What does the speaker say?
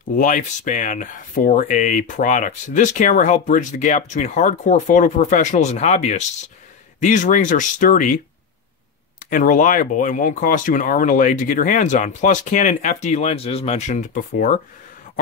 Lifespan for a product. This camera helped bridge the gap between hardcore photo professionals and hobbyists. These rings are sturdy and reliable and won't cost you an arm and a leg to get your hands on. Plus, Canon FD lenses, mentioned before,